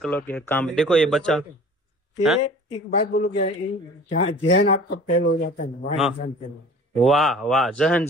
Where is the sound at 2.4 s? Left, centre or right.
Left.